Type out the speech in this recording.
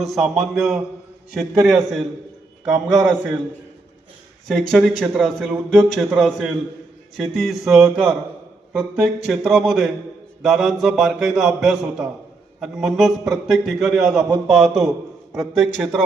सामान्य शेतकरी असेल, कामगार असेल, शैक्षणिक क्षेत्र असेल, उद्योग क्षेत्र असेल, शेती, सहकार, प्रत्येक क्षेत्रामध्ये दादांचा बारकाईनं अभ्यास होता आणि म्हणूनच प्रत्येक ठिकाणी आज आपण पाहतो प्रत्येक क्षेत्रा.